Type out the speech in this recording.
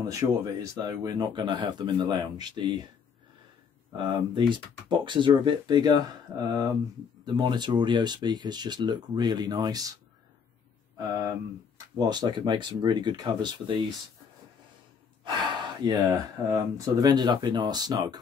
The short of it is, though, we're not going to have them in the lounge. These boxes are a bit bigger. The Monitor Audio speakers just look really nice. Whilst I could make some really good covers for these, yeah, so they've ended up in our snug,